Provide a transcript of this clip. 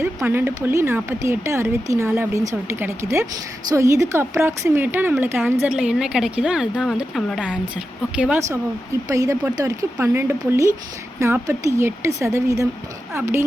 12.4864 அப்படின்னு சொல்லிட்டு கிடைக்கிது. ஸோ இதுக்கு அப்ராக்சிமேட்டாக நம்மளுக்கு ஆன்சரில் என்ன கிடைக்குதோ அதுதான் வந்துட்டு நம்மளோட ஆன்சர். ஓகேவா? ஸோ இப்போ இதை பொறுத்த வரைக்கும் 12.48% அப்படி.